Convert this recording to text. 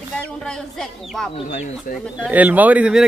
Un rayo seco, papu. Un rayo seco. El Mauri se mira.